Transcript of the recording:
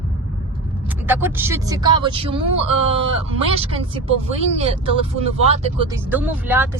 Так от, що цікаво, чому мешканці повинні телефонувати кудись, домовлятися.